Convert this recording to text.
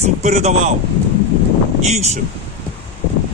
Передавав іншим.